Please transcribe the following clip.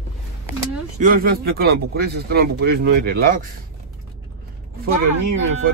Nu știu. Eu aș vrea să plecăm la București, să stăm la București noi relax, fără nimeni, fără.